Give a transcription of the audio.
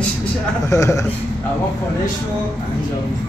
می‌شم اما کنش رو انجام می‌دم.